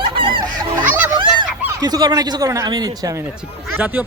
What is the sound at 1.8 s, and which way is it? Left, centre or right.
Speech, right.